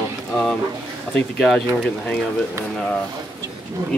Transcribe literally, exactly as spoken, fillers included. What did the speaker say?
Um, I think the guys, you know, are getting the hang of it, and uh, you